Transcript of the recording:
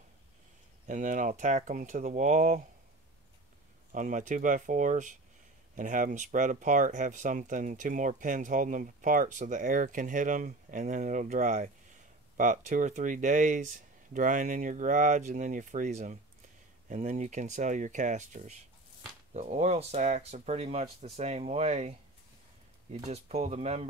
And then I'll tack them to the wall on my 2x4s and have them spread apart, have something, two more pins holding them apart so the air can hit them, and then it'll dry. About 2 or 3 days drying in your garage, and then you freeze them. And then you can sell your casters. The oil sacks are pretty much the same way. You just pull the membrane.